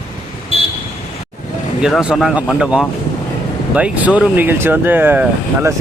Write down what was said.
இங்கே தான் சொன்னாங்க மண்டபம். பைக் ஷோரூம் நிகழ்ச்சி வந்து நல்லா.